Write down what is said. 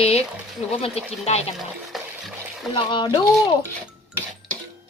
ค้กหรือว่ามันจะกินได้กันไหม รอดู